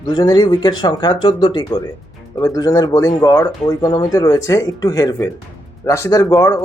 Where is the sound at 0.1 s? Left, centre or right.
Centre.